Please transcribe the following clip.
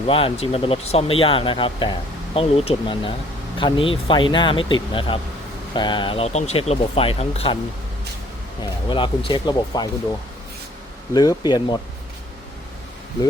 ว่าจริงๆมันเป็นรถที่ซ่อมไม่ยากนะครับ แต่ต้องรู้จุดมันนะ คันนี้ไฟหน้าไม่ติดนะครับ แต่เราต้องเช็คระบบไฟทั้งคัน เวลาคุณเช็คระบบไฟคุณดู หรือเปลี่ยนหมด หรือ